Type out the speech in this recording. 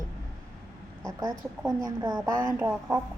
แล้วก็ทุกคนยังรอบ้านรอครอบครัว